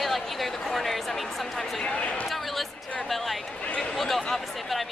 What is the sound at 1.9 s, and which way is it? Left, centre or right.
Speech, left.